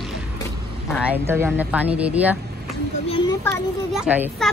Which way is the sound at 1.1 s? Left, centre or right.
Centre.